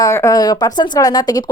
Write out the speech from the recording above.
ಪರ್ಸನ್ಸ್ಗಳನ್ನು ತೆಗೆದುಕೊಂಡು.